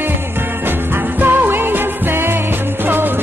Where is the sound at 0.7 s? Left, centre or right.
Right.